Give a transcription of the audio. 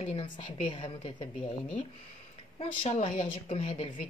اللي ننصح بها متتبعيني، وان شاء الله يعجبكم هذا الفيديو.